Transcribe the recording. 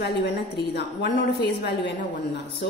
Value என்ன? 3 தான். 1ஓட face value என்ன? 1 தான். ஸோ